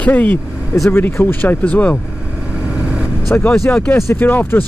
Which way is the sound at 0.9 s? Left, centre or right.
Left.